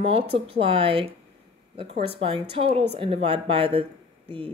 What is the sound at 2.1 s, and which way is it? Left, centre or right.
A woman's voice, centre.